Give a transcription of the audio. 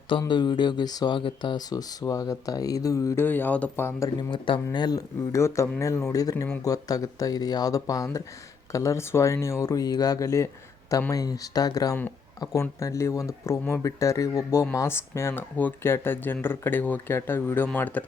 ಮತ್ತೊಂದು ವಿಡಿಯೋಗೆ ಸ್ವಾಗತ ಸುಸ್ವಾಗತ. ಇದು ವಿಡಿಯೋ ಯಾವುದಪ್ಪ ಅಂದ್ರೆ ನಿಮ್ಗೆ ತಮ್ನೇಲ್, ವಿಡಿಯೋ ತಮ್ನೇಲ್ ನೋಡಿದ್ರೆ ನಿಮ್ಗೆ ಗೊತ್ತಾಗುತ್ತೆ ಇದು ಯಾವುದಪ್ಪ ಅಂದ್ರೆ ಕಲರ್ಸ್ ವಾಹಿನಿಯವರು ಈಗಾಗಲೇ ತಮ್ಮ ಇನ್ಸ್ಟಾಗ್ರಾಮ್ ಅಕೌಂಟ್ನಲ್ಲಿ ಒಂದು ಪ್ರೋಮೋ ಬಿಟ್ಟಾರಿ. ಒಬ್ಬ ಮಾಸ್ಕ್ ಮ್ಯಾನ್ ಹೋಗ್ಯಾಟ ಜನರ ಕಡೆ ಹೋಗ್ಯಾಟ ವಿಡಿಯೋ ಮಾಡ್ತಿರ್ತಾನೆ.